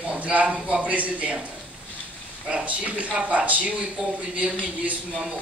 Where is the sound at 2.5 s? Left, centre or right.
Right.